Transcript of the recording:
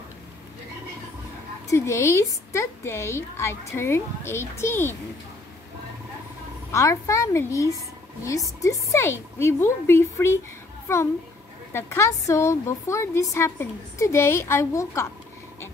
Today's the day I turn 18. Our families used to say we will be free from the castle before this happened. Today I woke up and